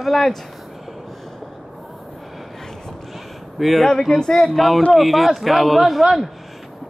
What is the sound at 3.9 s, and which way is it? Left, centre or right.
Speech, centre.